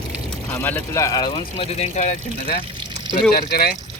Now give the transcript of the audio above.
आम्हाला तुला ॲडव्हान्स मध्ये देऊन ठेवायला लागतील ना का? प्रचार कराय.